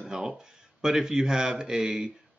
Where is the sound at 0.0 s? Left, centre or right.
Centre.